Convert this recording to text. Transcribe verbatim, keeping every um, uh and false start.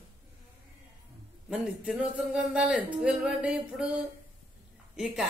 మరి నిత్య నూతన గ్రంథాలు ఎందుకు వెలువడ్డాయి ఇప్పుడు? ఈ?